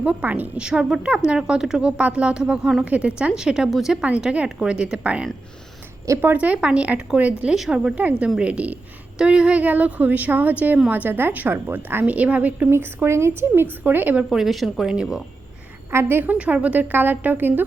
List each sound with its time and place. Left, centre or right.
0.0 s a woman's voice: centre
7.5 s a woman's voice: centre
8.4 s a woman's voice: centre
12.7 s a woman's voice: right
14.3 s a woman's voice: centre
15.9 s a woman's voice: right